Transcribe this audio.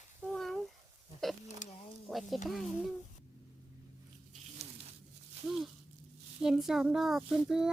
ว้าว กว่าจะได้อันนึง นี่ เห็นสองดอกเพื่อนๆ